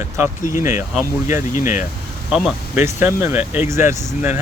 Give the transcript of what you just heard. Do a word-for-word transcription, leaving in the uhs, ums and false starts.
Tatlı yine ye, hamburger yine ye. Ama beslenme ve egzersizinden.